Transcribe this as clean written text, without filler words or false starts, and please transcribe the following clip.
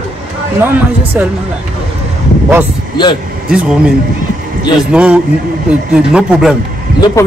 Non, manger seulement là. Boss, Yeah. this woman is no problem. No problem.